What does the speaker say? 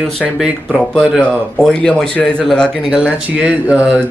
उस टाइम पे एक प्रॉपर ऑयल या मॉइस्चराइजर लगा के निकलना चाहिए।